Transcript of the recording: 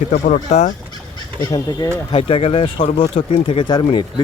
প্লটটা এখান থেকে হাইটা গেলে সর্বোচ্চ 3 থেকে 4 মিনিট।